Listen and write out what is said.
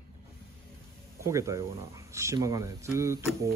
焦げたような縞がね、ずっとこう。